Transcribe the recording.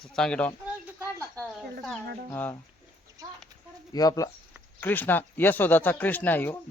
Changi don. हा, ह्यो आपला कृष्णा, यशोदाचा कृष्णा आहे ह्यो.